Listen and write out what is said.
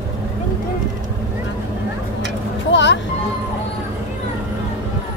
좋아.